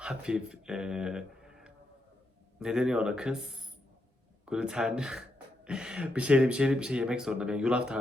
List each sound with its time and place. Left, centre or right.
0.0 s speech: centre